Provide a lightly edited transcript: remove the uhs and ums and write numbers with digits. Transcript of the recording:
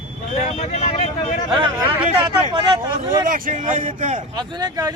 आता परत अजून एक गाडी.